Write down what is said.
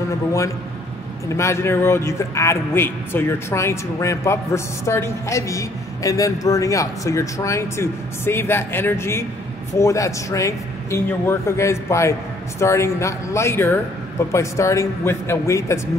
Number one, in Imaginary World, you could add weight. So you're trying to ramp up versus starting heavy and then burning out. So you're trying to save that energy for that strength in your workout, guys, by starting not lighter, but by starting with a weight that's